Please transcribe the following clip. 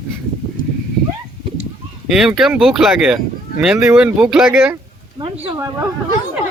એમ કેમ ભૂખ લાગે? મહેંદી હોય ને ભૂખ લાગે? મને ખબર.